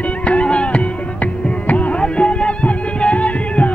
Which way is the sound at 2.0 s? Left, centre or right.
Left.